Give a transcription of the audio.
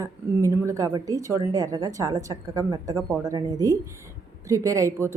మినుములు కాబట్టి చూడండి ఎర్రగా చాలా చక్కగా మెత్తగా పౌడర్ అనేది ప్రిపేర్ అయిపోతుంది.